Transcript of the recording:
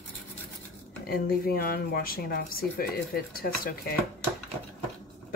And leaving on, washing it off, see if it tests okay.